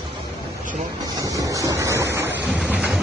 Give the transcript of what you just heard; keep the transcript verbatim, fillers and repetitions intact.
شما.